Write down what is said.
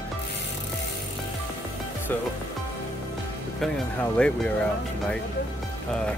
So, depending on how late we are out tonight,